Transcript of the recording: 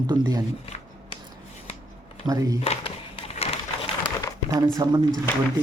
ఉంటుంది అని. మరి దానికి సంబంధించినటువంటి.